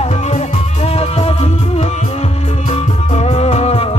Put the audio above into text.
Nafas hidupku. Oh.